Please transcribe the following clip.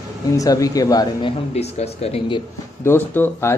इन सभी के बारे में हम डिस्कस करेंगे। दोस्तों, आज।